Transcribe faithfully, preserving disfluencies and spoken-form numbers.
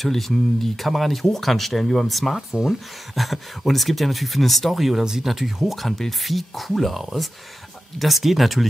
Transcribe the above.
Natürlich die Kamera nicht hochkant stellen wie beim Smartphone. Und es gibt ja natürlich für eine Story oder sieht natürlich Hochkantbild viel cooler aus. Das geht natürlich.